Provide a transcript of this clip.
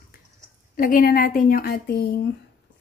Lagay na natin yung ating